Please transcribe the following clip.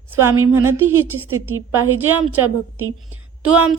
स्वामी म्हणती हीची स्थिती पाहिजे आमच्या भक्ती. तू.